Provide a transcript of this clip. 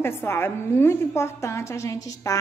Pessoal, é muito importante a gente estar